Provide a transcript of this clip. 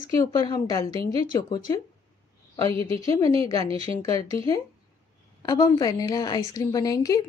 इसके ऊपर हम डाल देंगे चोको चिप। और ये देखिए मैंने गार्निशिंग कर दी है। अब हम vanilla ice cream बनाएंगे।